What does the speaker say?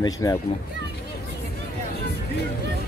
Meci noi acum.